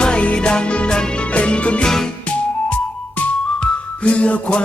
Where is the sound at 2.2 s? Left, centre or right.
Left.